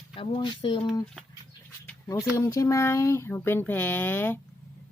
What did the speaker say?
มะม่วงซึม หนูซึมใช่ไหมหนูเป็นแผล